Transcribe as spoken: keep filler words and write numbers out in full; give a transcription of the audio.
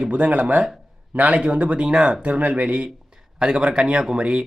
புதன்கிழமை. நாளைக்கு வந்து பார்த்திங்கன்னா திருநெல்வேலி, அதுக்கப்புறம் கன்னியாகுமரி.